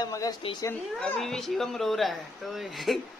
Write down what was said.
मगर स्टेशन अभी भी शिवम रो रहा है तो।